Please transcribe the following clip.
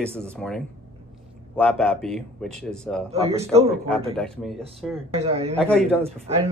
Cases this morning. Lap appy, which is laparoscopic appendectomy. Yes, sir. Sorry, I thought you've done this before.